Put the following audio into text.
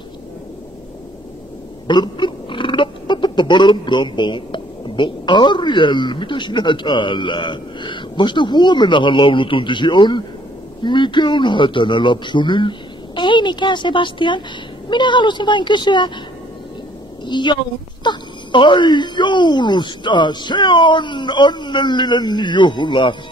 Ariel, mitä sinä täällä? Vasta huomennahan laulutuntisi on. Mikä on hätänä, lapsonen? Ei mikään, Sebastian. Minä halusin vain kysyä joulusta. Ai joulusta! Se on onnellinen juhla.